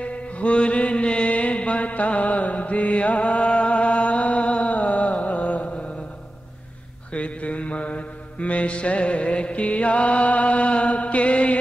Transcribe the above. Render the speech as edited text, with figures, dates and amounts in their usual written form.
हुर ने बता दिया, खिदमत में शय किया के।